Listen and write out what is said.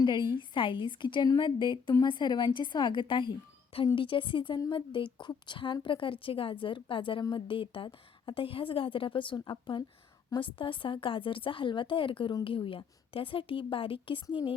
मंडळी, सायलीज किचनमध्ये तुम्हा सर्वांचे स्वागत आहे. थंडीच्या सीझनमध्ये खूप छान प्रकारचे गाजर बाजारामध्ये येतात. आता ह्याच गाजरापासून आपण मस्त असा गाजरचा हलवा तयार करून घेऊया. त्यासाठी बारीक किसणीने.